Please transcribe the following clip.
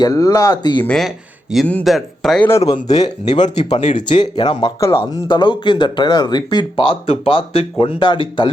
எல்லாத்தையுமே இந்த ட்ரெய்லர் வந்து நிவர்த்தி பண்ணிடுச்சு. ஏன்னா மக்கள் அந்த அளவுக்கு இந்த ட்ரெய்லர் ரிப்பீட் பார்த்து பார்த்து கொண்டாடி தள்ளி.